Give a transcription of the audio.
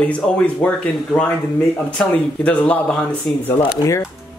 He's always working, grinding, I'm telling you, he does a lot behind the scenes, a lot. You hear?